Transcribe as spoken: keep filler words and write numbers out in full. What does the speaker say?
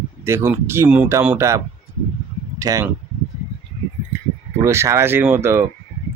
দেখুন কি মোটা মোটা ঠ্যাং, পুরো সারাশির মতো।